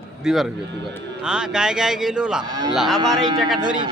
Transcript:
দিবার হইবে, দিবার হইবে। হ্যাঁ, গায়ে গায়ে গেলেও লাভ। লাভ। আবার এই টাকা ধরি।